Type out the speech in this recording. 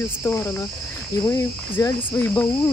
Сторону. И мы взяли свои баулы.